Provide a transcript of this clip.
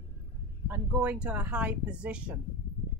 And going to a high position.